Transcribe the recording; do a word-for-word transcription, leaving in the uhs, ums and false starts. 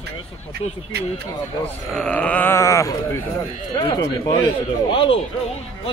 Pa to se pivo jučer na Bosni. Pričao mi je palio se dobro. Alo!